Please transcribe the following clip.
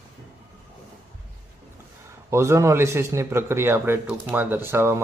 ઓઝોનોલિસિસની પ્રક્રિયા આપણે ટૂંકમાં દર્શાવવા.